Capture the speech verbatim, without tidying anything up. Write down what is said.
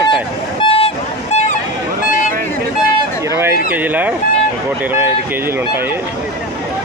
ఉంటాయి? ఇరవై ఐదు కేజీల? ఇంకోటి ఇరవై ఐదు కేజీలు ఉంటాయి.